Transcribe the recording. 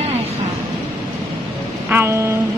ได้ค่ะ เอา